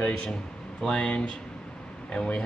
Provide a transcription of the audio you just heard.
Flange, and we